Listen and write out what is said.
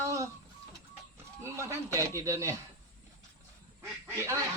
มันมาทันใจติดเดินเนี่ย พี่อ้าย